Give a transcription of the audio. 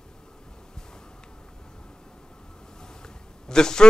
The